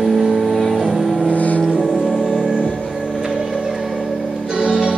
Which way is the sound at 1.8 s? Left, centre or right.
Centre.